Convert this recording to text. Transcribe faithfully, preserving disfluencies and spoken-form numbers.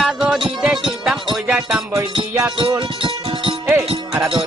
যদি দেখিতাম ওই যাইতাম বই দিয়া কুল। এ।